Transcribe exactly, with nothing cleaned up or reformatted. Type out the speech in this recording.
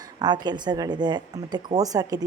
ಆ ಕೆಲಸಗಳಿದೆ. ಮತ್ತು ಕೋಸು ಹಾಕಿದ್ದೀವಿ.